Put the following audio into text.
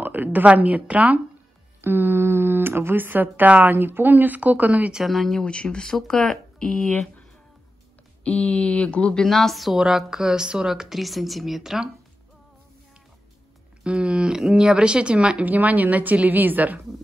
2 метра. Высота, не помню сколько, но видите, она не очень высокая. И глубина 40-43 сантиметра. Не обращайте внимания на телевизор.